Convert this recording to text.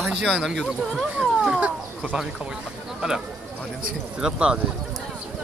한 시간 남겨두고. 고3이 가고 있다. 가자. 아, 냄새. 들었다 아직.